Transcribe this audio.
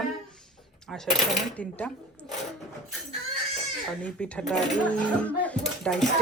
আসার সময় 3টা। কারণ এই পিঠাটা এই ডাইসটা।